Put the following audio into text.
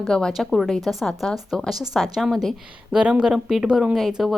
गव्हाच्या कुरडईचा साचा असतो, अशा साच्यामध्ये गरम गरम पीठ भरून घ्यायचं.